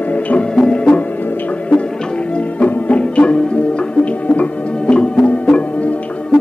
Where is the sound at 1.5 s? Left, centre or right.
Left.